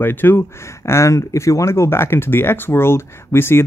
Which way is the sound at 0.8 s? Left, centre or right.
Left.